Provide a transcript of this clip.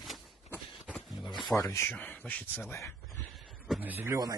У нее даже фары еще почти целые. Она зеленая.